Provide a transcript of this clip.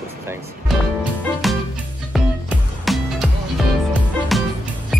Thanks.